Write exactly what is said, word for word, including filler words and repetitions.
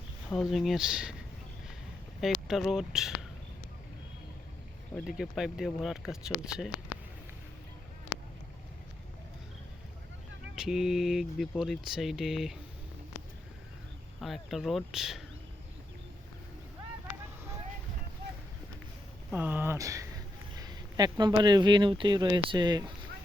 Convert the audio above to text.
হাউজিংয়ের একটা রোড, ওইদিকে পাইপ দিয়ে ভরার কাজ চলছে। ঠিক বিপরীত সাইডে আর একটা রোড। আর এক নম্বর এভিনিউতেই রয়েছে।